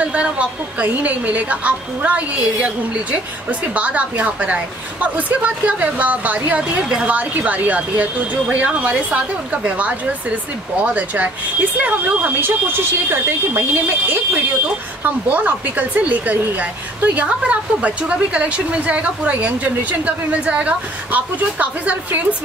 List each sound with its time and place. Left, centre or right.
0.0 s speech: centre